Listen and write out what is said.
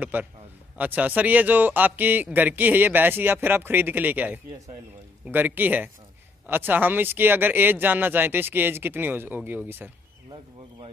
पर। अच्छा सर, ये जो आपकी घर की है ये भैंस या फिर आप खरीद के लेके आए? ये साहिल भाई। घर की है। अच्छा, हम इसकी अगर एज जानना चाहें तो इसकी एज कितनी होगी सर? लगभग भाई।